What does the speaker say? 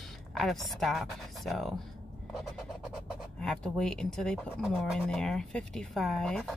Out of stock, so I have to wait until they put more in there. 55.